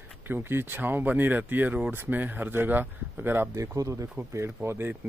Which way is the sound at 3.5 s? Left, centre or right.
Right.